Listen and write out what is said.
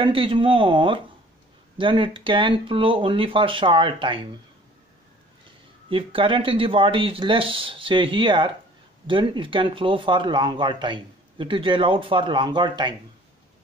Current is more, then it can flow only for short time. If current in the body is less, say here, then it can flow for longer time. It is allowed for longer time.